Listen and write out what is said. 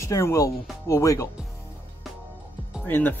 Steering wheel will wiggle. In the